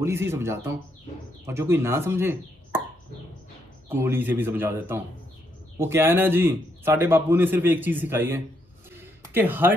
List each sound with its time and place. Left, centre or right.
0.0 s a man's voice: centre
3.9 s a man's voice: centre
8.9 s a sound: centre